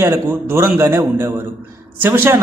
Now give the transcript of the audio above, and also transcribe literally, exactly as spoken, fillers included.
దూరంగానే ఉండేవారు. శివసేన.